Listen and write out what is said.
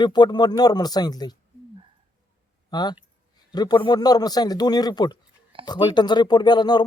रिपोर्टमध्ये normal सांगितलंय. हा, रिपोर्टमध्ये normal सांगितले दोन्ही रिपोर्ट. फलटणचा रिपोर्ट बी आला नॉर्मल.